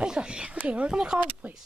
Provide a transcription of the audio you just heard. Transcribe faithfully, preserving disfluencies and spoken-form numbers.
Okay, we're gonna call the police.